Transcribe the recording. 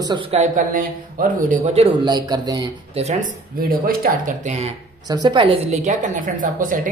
Subscribe कर लें और वीडियो को जरूर लाइक कर दें। तो फ्रेंड्स वीडियो को स्टार्ट करते हैं। सबसे पहले इसलिए क्या करना है फ्रेंड्स, आपको सेटिंग।